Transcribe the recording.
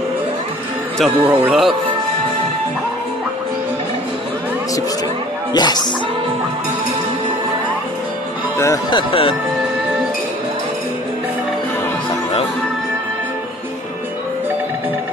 Double roll up. Super Street. Yes! Oh, well.